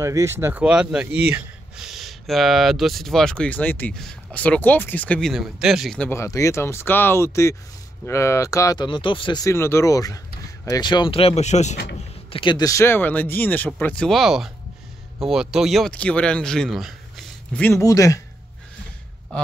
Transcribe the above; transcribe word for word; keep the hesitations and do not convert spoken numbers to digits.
Вещь накладна і е, досить важко їх знайти. А сороковки з кабінами теж їх небагато. Є там скаути, е, ката, але то все сильно дороже. А якщо вам треба щось таке дешеве, надійне, щоб працювало, от, то є такий варіант Джинма. Він буде.